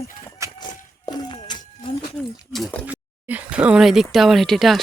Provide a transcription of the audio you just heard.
আমরা এদিকটা আবার হেঁটে হেঁটে।